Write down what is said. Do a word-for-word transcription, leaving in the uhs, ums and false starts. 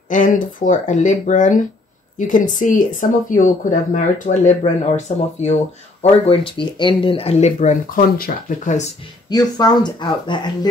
End for a Libran. You can see some of you could have married to a Libran, or some of you are going to be ending a Libran contract because you found out that a